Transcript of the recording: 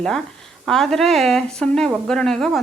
ಆದರೆ ಸುಮ್ಮನೆ ಒಗ್ಗರಣೆಗೆ.